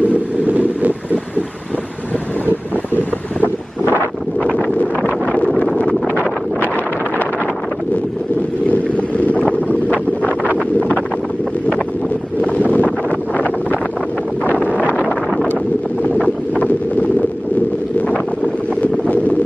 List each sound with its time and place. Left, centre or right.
0.0 s vehicle: right
8.6 s boat: left
9.7 s wind noise: right
12.4 s wind noise: left
13.3 s wind noise: right
14.8 s wind noise: right
16.2 s wind: left
18.8 s wind noise: left